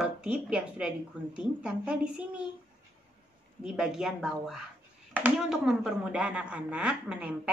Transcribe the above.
Tip yang sudah digunting tempel di sini, di bagian bawah. Ini untuk mempermudah anak-anak menempel.